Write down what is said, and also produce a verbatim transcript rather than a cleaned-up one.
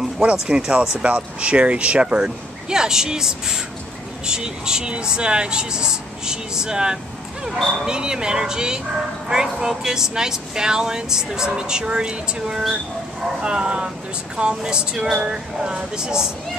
What else can you tell us about Sherri Shepherd? Yeah, she's she she's uh, she's she's uh, kind of medium energy, very focused, nice balance. There's a maturity to her. Um, there's a calmness to her. Uh, this is.